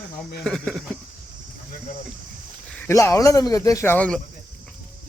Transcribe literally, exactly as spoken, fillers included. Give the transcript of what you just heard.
ಇಲ್ಲ, ಅವಳೇ ನಮಗೆ ಅಧ್ಯಕ್ಷ ಯಾವಾಗಲೂ.